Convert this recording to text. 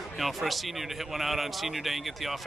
You know, for a senior to hit one out on senior day and get the offense.